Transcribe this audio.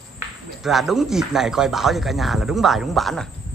Ra đúng dịp này coi bảo cho cả nhà là đúng bài đúng bản à.